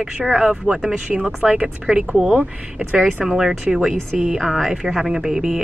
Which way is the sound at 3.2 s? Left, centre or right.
Centre.